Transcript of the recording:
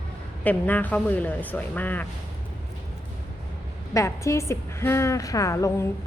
เต็มหน้าข้อมือเลยสวยมาก แบบที่ 15 ค่ะ ลง